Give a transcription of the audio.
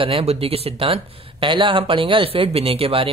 कर रहे हैं बुद्धि के सिद्धांत। पहला हम पढ़ेंगे अल्फ्रेड बिने के बारे।